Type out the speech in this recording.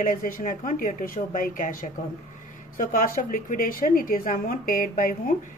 Realization account, you have to show by cash account. So cost of liquidation, it is amount paid by whom?